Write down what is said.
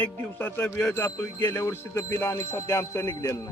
एक दिवसाचा वेळ जातोय. गेल्या वर्षीचं बिल आणि सध्या आमचं निघलेलं नाही.